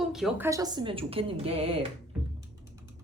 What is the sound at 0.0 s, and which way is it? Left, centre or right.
A woman's voice, centre.